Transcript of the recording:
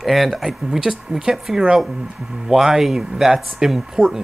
And we can't figure out why that's important.